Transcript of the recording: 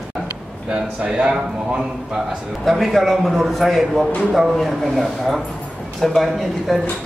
Dan saya mohon Pak Asril. Tapi kalau menurut saya 20 tahun yang akan datang, sebaiknya kita